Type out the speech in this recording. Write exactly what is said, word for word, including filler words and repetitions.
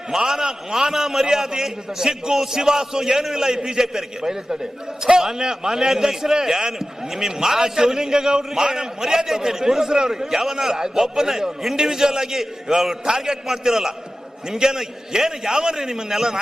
ಮಾನ ಮಾನ ಮರ್ಯಾದೆ, ಸಿಗ್ಗು ಸಿವಾಸು ಏನೂ ಇಲ್ಲ ಈ ಬಿಜೆಪಿಯವರಿಗೆ. ಮಾನ್ಯ ಮಾನ್ಯ ಅಧ್ಯಕ್ಷರೇ, ಏನು ನಿಮಗೆ ಮಾನ ಆ ಶಿವಲಿಂಗೇಗೌಡ್ರಿಗೆ ಮಾನ ಮರ್ಯಾದೆ ಐತೆ ನಿಮ್ಗೆ. ಕುಡಿಸ್ರಿ ಅವ್ರಿಗೆ. ಯಾವನ ಒಬ್ಬನ ಇಂಡಿವಿಜುವಲ್ ಆಗಿ ಟಾರ್ಗೆಟ್ ಮಾಡ್ತಿರಲ್ಲ, ನಿಮ್ಗೇನು ಏನು ಯಾವನ್ರಿ ನಿಮ್ಮನ್ನೆಲ್ಲ?